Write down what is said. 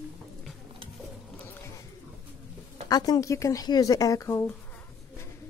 I think you can hear the echo.